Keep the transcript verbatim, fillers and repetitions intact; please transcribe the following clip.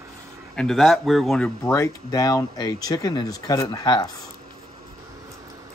And to that, we're going to break down a chicken and just cut it in half.